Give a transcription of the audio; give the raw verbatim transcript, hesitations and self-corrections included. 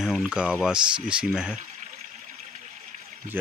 हैं, उनका आवास इसी में है।